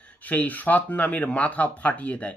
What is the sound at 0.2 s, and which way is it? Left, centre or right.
Speech, left.